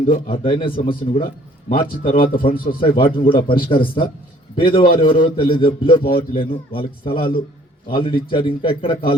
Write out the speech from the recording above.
ఆ డ్రైనేజ్ సమస్యను కూడా మార్చి తర్వాత ఫండ్స్ వస్తాయి, వాటిని కూడా పరిష్కరిస్తా. పేదవారు ఎవరో తెలియదు, below poverty line వాళ్ళకి స్థలాలు ఆల్రెడీ ఇచ్చారు. ఇంకా ఎక్కడ.